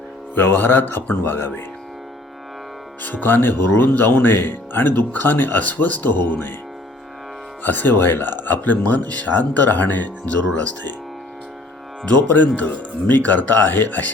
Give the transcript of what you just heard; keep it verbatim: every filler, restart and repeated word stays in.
व्यवहारात आपण वागावे. सुखाने हुरळून जाऊ नये आणि दुःखाने अस्वस्थ होऊ नये. असे व्हायला आपले मन शांत राहणे जरूर असते. जोपर्यंत मी करता आहे अशी.